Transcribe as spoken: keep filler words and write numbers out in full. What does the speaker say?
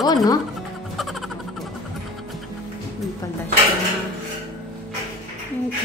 No? Hindi pala siya.